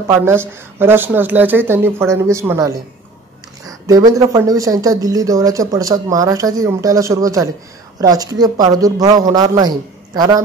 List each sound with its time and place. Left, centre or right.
0.1 s speech: centre